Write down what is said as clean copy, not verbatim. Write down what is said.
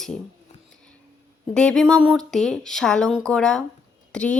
দেবীমা মূর্তি শালঙ্করা।